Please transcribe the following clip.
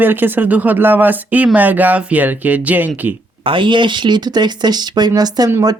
Wielkie serducho dla was i mega wielkie dzięki. A jeśli tutaj chcesz w moim następnym